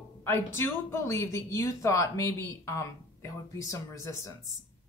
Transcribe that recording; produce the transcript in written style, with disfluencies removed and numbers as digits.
I do believe that you thought maybe there would be some resistance.